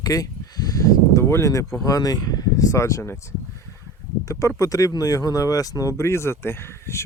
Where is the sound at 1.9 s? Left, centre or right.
Left.